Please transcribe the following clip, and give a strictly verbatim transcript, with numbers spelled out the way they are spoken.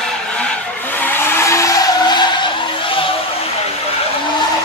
(no speech)